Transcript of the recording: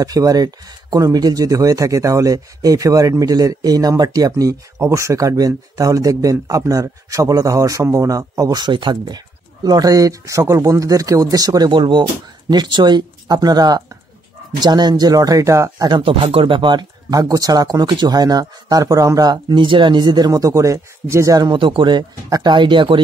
Favourite কোনো middle যদি হয়ে থাকে তাহলে এই ফেভারেট মিডলের এই নাম্বারটি আপনি অবশ্যই কাটবেন, তাহলে দেখবেন আপনার সফলতা হওয়ার সম্ভাবনা অবশ্যই থাকবে। লটারির সকল বন্ধুদেরকে উদ্দেশ্য করে বলবো, নিশ্চয়ই আপনারা জানেন যে লটারিটা একান্ত ভাগ্যর ব্যাপার, ভাগ্য ছাড়া কোনো কিছু হয় না। তারপর আমরা নিজেরা নিজেদের মতো করে, যে যার মতো করে একটা আইডিয়া করি।